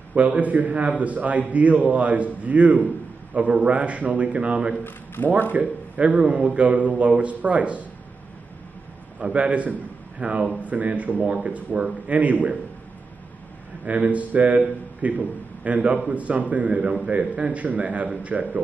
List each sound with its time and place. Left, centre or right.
0.1 s a man's voice: right
4.8 s a man's voice: left
5.5 s speech: right
9.2 s a man's voice: right
13.8 s a man's voice: right